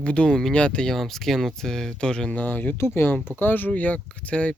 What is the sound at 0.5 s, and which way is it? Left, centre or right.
Speech, centre.